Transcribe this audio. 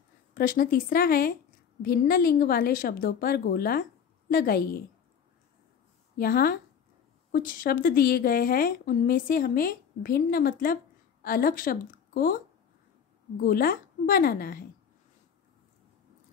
प्रश्न तीसरा है, भिन्न लिंग वाले शब्दों पर गोला लगाइए। यहाँ कुछ शब्द दिए गए हैं, उनमें से हमें भिन्न मतलब अलग शब्द को गोला बनाना है।